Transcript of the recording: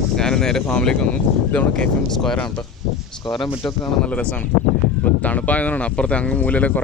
ഞാൻ നേരെ ഫാമിലേക്ക് വന്നു. ഇത് നമ്മുടെ KFM സ്ക്വയറാണ് കേട്ടോ. സ്ക്വയറും മുറ്റമൊക്കെ കാണാൻ നല്ല രസമാണ്. ഇപ്പോൾ തണുപ്പായതുകൊണ്ടാണ് അപ്പുറത്തെ അങ്ങ് മൂലയിലെ കുറേ.